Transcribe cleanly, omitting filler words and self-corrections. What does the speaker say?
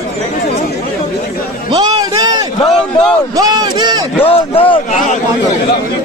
Modi down down, Modi down down.